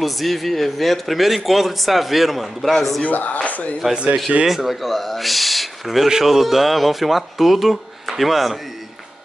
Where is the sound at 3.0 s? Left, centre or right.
Left.